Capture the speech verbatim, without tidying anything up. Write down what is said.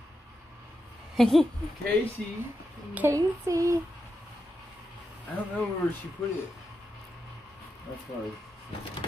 Casey. Casey. I don't know where she put it. That's why.